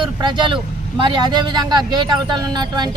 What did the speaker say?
ప్రజలు మరి అదేవిధంగా గేట్ అవతల ఉన్నటువంటి.